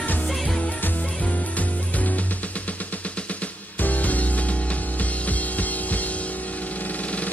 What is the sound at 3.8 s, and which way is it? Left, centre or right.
Music, left.